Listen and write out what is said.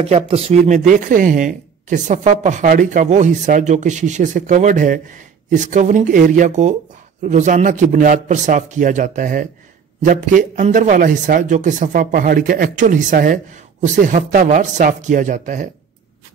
कि आप तस्वीर में देख रहे हैं कि सफ़ा पहाड़ी का वो हिस्सा जो कि शीशे से कवर्ड है, इस कवरिंग एरिया को रोज़ाना की बुनियाद पर साफ़ किया जाता है, जबकि अंदर वाला हिस्सा जो कि सफ़ा पहाड़ी का एक्चुअल हिस्सा है उसे हफ्तावार साफ़ किया जाता है।